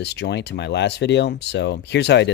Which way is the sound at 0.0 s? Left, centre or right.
Left.